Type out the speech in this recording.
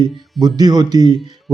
बुद्धी होती.